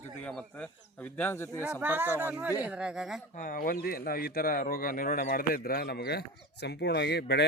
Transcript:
ಜೊತೆಗೆ ಮತ್ತು ವಿಜ್ಞಾನ ಜೊತೆಗೆ ಸಂಪರ್ಕ ಹೊಂದಿ ನಾವು ಈ ಥರ ರೋಗ ನಿರ್ವಹಣೆ ಮಾಡದೇ ಇದ್ರೆ ನಮಗೆ ಸಂಪೂರ್ಣವಾಗಿ ಬೆಳೆ.